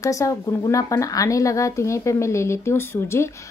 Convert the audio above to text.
हल्का सा गुनगुनापन आने लगा है तो यहीं पे मैं ले लेती हूँ सूजी।